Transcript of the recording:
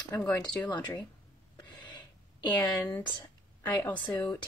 I'm going to do laundry. And I also